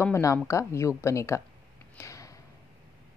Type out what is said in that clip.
नाम का योग बनेगा।